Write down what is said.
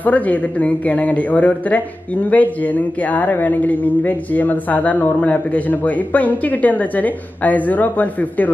Refer ചെയ്തിട്ട് നിങ്ങൾക്ക് വേണമെങ്കിൽ ഓരോരുത്തരെ ഇൻവൈറ്റ് ചെയ്യാം. നിങ്ങൾക്ക് ആരെ വേണമെങ്കിലും ഇൻവൈറ്റ് ചെയ്യാം. അത് സാധാരണ നോർമൽ ആപ്ലിക്കേഷന് പോയി. ഇപ്പോൾ എനിക്ക് കിട്ടിയത് എന്താ വെച്ചാൽ 0.50.